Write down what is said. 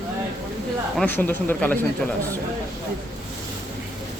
অনেক সুন্দর সুন্দর কালেকশন চলে আসছে।